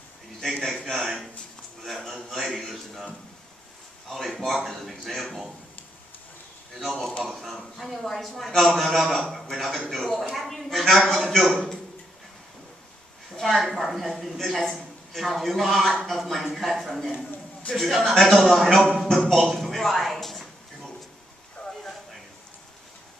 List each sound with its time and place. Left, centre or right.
0.4 s a man's voice: centre
2.0 s a man's voice: centre
2.3 s a man's voice: centre
4.1 s a man's voice: centre
6.8 s a man's voice: centre
11.5 s a man's voice: centre
13.3 s a sound: centre
13.6 s a man's voice: centre
19.2 s music: centre